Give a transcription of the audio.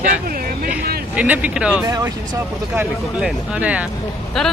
Είναι πικρό. Ναι, όχι, είναι σαν πορτοκάλι, κομπλέ είναι. Ωραία. Τώρα.